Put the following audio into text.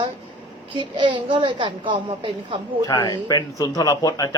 คิดเองก็เลยกลั่นกรองมาเป็นคำพูด ใช่ นี้ เป็นสุนทรพจน์อาจ